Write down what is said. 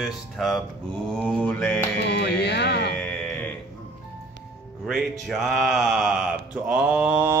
Tabouleh. Oh, yeah. Great job to all.